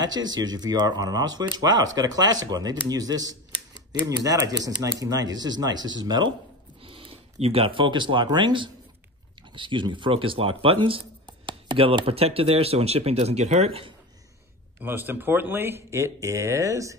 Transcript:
Matches. Here's your VR on and off switch. Wow, it's got a classic one. They didn't use this. They haven't used that idea since 1990. This is nice. This is metal. You've got focus lock rings. Excuse me, focus lock buttons. You've got a little protector there so when shipping doesn't get hurt. Most importantly, it is